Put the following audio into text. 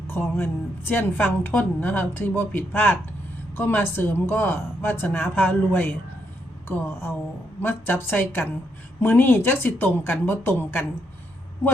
ของอันเซียนฟังทนนะคะที่บ่ผิดพลาด ก็มาเสริมก็วาสนาพารวย ก็เอามาจับใส่กัน มื้อนี้จักสิตรงกันบ่ตรงกัน